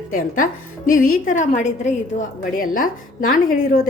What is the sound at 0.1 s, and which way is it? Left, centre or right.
Speech, left.